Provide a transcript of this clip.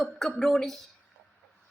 เกือบโดนอีก